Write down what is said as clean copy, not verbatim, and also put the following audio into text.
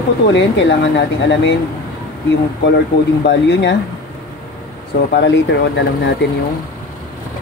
Putulin, kailangan nating alamin yung color coding value niya. So, para later on, alam natin yung